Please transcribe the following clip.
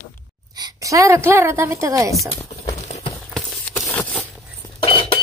Claro, claro, dame todo eso.